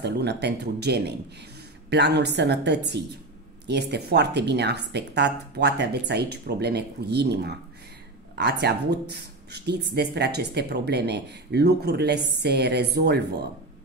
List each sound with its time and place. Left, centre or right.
0.0 s speech: right